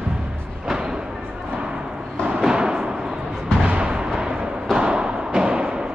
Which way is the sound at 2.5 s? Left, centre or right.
Centre.